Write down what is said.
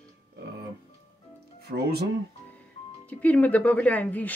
Frozen. Теперь мы добавляем вишню.